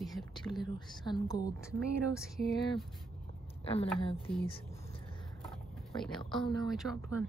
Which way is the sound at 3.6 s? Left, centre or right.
Centre.